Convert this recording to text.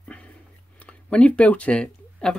When you've built it, have a